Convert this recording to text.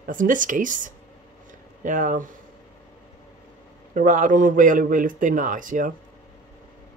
As in this case. Yeah. Right on really, really thin ice, yeah.